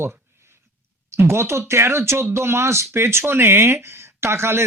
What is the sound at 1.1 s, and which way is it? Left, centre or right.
Speech, right.